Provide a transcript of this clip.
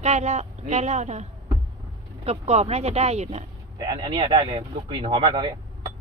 ใกล้แล้วใกล้แล้วนะกรอบๆน่าจะได้อยู่นะ แต่อันเนี้ยได้เลยลูกกลิ่นหอมมากตอนนี้